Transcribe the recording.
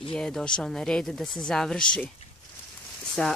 je došao na red da se završi sa